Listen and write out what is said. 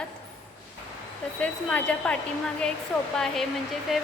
तसेच माझ्या पाठीमागे एक सोफा आहे, म्हणजे ते.